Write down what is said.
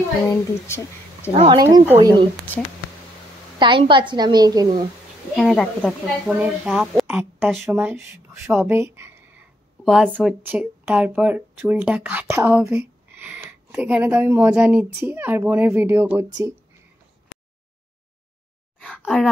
Complement দিচ্ছে যে অনেকদিন করিনি, হচ্ছে, টাইম পাচ্ছি না মেয়েকে নিয়ে। এখানে দেখো দেখো বোনের রাত 1টার সময় সবে ওয়াশ হচ্ছে, তারপর চুলটা কাটা হবে। তো এখানে তো আমি মজা নিচ্ছি আর বোনের ভিডিও করছি। আর।